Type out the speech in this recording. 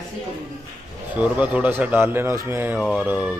शोरबा थोड़ा सा डाल लेना उसमें और।